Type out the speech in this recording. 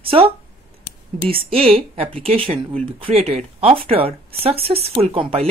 So this A application will be created after successful compilation.